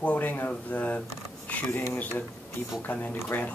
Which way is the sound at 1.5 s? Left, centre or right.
Left.